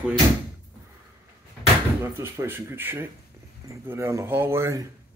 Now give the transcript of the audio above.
Clean. Left this place in good shape. Go down the hallway.